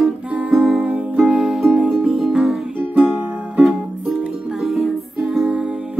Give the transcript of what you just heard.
Die. Baby, I will stay by your side.